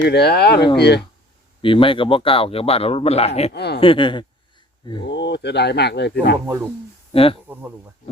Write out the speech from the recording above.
อยู่แล้วหลวงพี่ ปีใหม่ก็บ่กล้าออกจากบ้านแล้วรถมันหลาย โอ้ เสียดายมากเลยพี่น้อง คนหัวลุก เอ๊ะ คนหัวลุกไหม